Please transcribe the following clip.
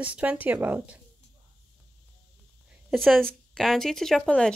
This 20 about? It says guaranteed to drop a